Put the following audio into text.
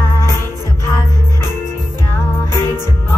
ให้เธอพักหากเธอเหงาให้เธอมอง